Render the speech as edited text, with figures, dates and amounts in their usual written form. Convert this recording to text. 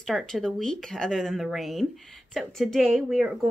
Start to the week other than the rain. So today we are going